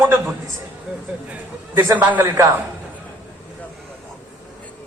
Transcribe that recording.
মধ্যে দুধ দিছে। দেখছেন বাঙালির কাম।